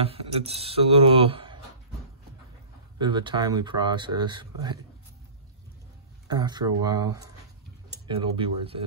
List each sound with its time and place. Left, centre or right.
0.0 s speech: centre
3.0 s speech: centre
6.2 s speech: centre